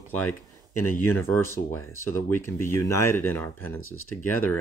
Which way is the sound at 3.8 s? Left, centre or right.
Left.